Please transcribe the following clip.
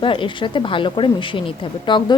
এবার এর সাথে ভালো করে মিশিয়ে নিতে হবে। টক দই।